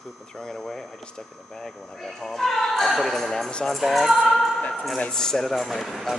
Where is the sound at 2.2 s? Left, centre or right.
Centre.